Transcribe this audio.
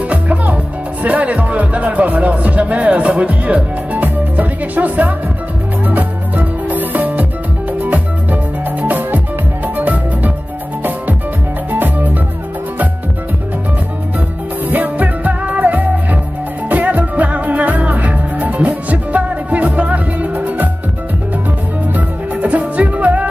Comment? Celle-là, elle est dans l'album. Alors, si jamais ça vous dit quelque chose, ça? Everybody, gather round now. Let your body feel the heat. Don't you worry.